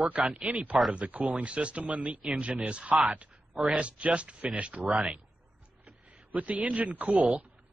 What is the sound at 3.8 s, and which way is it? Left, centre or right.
Speech, right.